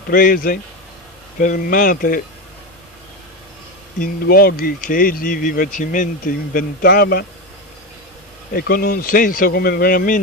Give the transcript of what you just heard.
Prese, fermate in luoghi che egli vivacemente inventava e con un senso come veramente.